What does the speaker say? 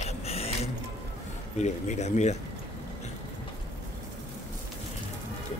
Man. Mira, mira, mira.